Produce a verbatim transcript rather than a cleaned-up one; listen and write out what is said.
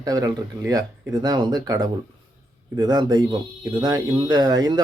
விரல் இருக்கு இல்லையா, இதுதான் வந்து கடவுள், இதுதான் தெய்வம், இதுதான் இந்த ஐந்து.